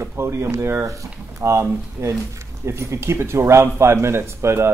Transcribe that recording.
The podium there, and if you could keep it to around 5 minutes, but.